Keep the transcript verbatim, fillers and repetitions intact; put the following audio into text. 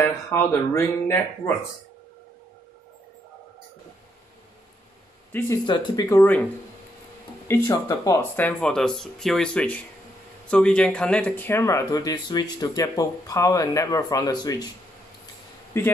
How the Ring Net works. This is the typical ring. Each of the boards stands for the P O E switch. So we can connect the camera to this switch to get both power and network from the switch. We can